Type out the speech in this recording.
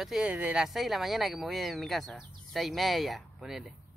Yo estoy desde las 6 de la mañana que me voy de mi casa. 6:30, ponele.